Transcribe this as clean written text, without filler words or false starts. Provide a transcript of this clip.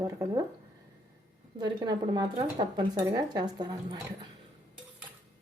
దొరకదు. దొరికినప్పుడు మాత్రం తప్పనిసరిగా చేస్తాను అన్నమాట.